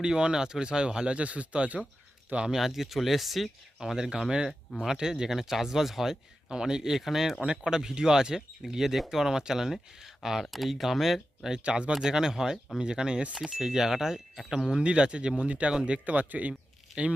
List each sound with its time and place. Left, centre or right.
0.0 s speech: centre
2.6 s speech: centre
11.6 s speech: right
15.7 s speech: centre
16.0 s speech: right